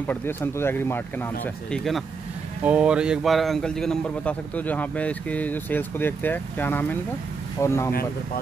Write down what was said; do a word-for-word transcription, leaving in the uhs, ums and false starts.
पड़ती है संतोष agri mart के नाम से, ठीक है ना। और एक बार अंकल जी का नंबर बता सकते हो, जहाँ पे इसके जो सेल्स को देखते हैं, क्या नाम है इनका और नाम?